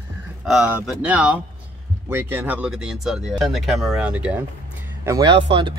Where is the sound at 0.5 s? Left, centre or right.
Centre.